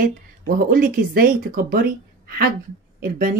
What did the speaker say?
وهقولك إزاي تكبري حجم البانيه.